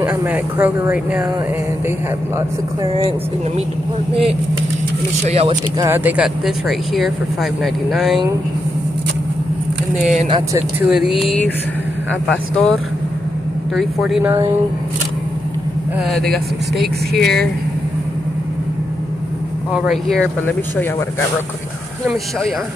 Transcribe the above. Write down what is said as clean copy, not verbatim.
I'm at Kroger right now, and they have lots of clearance in the meat department. Let me show y'all what they got. They got this right here for $5.99. And then I took two of these al pastor, $3.49. They got some steaks here, all right here. But let me show y'all what I got real quick. Let me show y'all.